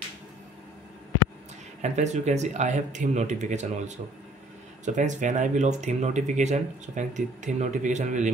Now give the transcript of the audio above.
And friends, you can see I have theme notification also. So friends, when I will off theme notification, so friends, the theme notification will